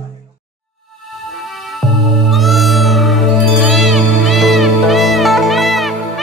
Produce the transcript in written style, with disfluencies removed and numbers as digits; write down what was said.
(no speech)